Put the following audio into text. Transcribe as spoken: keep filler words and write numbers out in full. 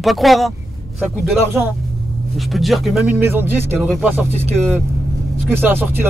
Pas croire, hein. Ça coûte de l'argent, hein. Et je peux te dire que même une maison de disques, elle aurait pas sorti ce que, ce que ça a sorti là.